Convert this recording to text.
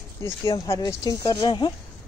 जिसकी हम हार्वेस्टिंग कर रहे हैं।